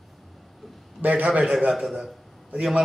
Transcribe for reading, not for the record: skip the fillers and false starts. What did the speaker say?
બેઠા બેઠા ગાતા હતા. પછી અમારા.